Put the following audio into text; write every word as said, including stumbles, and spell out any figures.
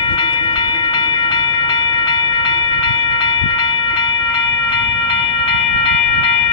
(no speech)